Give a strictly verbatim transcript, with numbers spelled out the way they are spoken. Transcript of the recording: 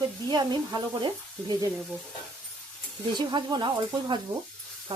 দিয়ে আমি ভালো করে ভেজে নেব। বেশি ভাজবো না, অল্পই ভাজবো।